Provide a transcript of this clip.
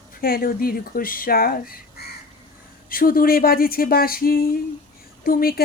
ফেলো দীর্ঘশ্বাস। সুদূরে বাজিছে বাঁশি, তুমি।